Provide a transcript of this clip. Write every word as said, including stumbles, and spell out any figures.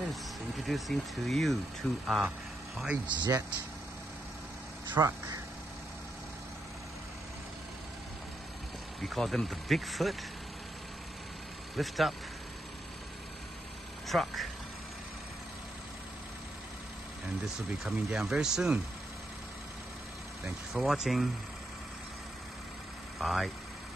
Introducing to you to a high jet truck. We call them the Bigfoot lift up truck. And this will be coming down very soon. Thank you for watching. Bye.